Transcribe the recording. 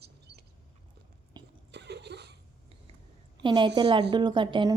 నేనైతే లడ్డూలు కట్టాను.